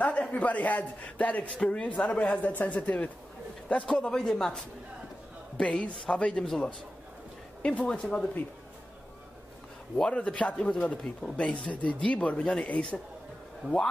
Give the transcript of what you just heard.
Not everybody had that experience. Not everybody has that sensitivity. That's called Avodah Matzah. Beis, Haveidim Zulos. Influencing other people. What are the pshat influencing other people? Beis, the Dibur, B'nyani Esek. Why?